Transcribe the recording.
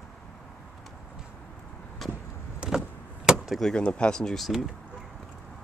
Take a look on the passenger seat.